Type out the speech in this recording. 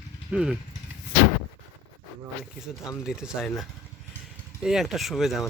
আমরা অনেক কিছু দাম দিতে চাই না, এই একটা সুবিধা।